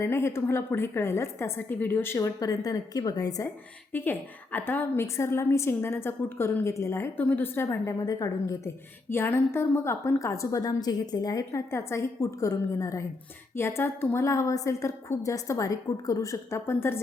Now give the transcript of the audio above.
ना हे तुम्हाला पुढे कळेलच, त्यासाठी व्हिडिओ शेवटपर्यंत नक्की बघायचा आहे. ठीक आहे, आता मिक्सरला मी शेंगदाण्याचा कूट करून घेतलेला आहे, तो मी दुसऱ्या भांड्यामध्ये काढून घेते. यानंतर मग आपण काजू बदाम जे घेतलेले आहेत ना त्याचाही कूट करून घेणार आहे. याचा तुम्हाला हवं असेल तर खूप जास्त बारीक कूट करू शकता, पण जर